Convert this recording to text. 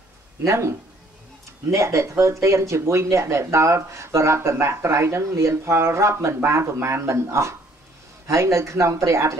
ហ្នឹងអ្នកដែលធ្វើទានជាមួយអ្នកដែលដល់បរតនត្រ័យហ្នឹងមានផលរាប់មិនបានប្រមាណមិនអស់ហើយនៅក្នុងព្រះអត្ថ។